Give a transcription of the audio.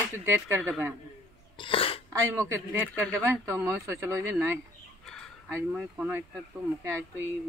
Death कर देबै, आज मोके डेथ कर देबै। तो मैं सोचलो जे नहीं, आज मैं कोनो एक तो मोके आज तो।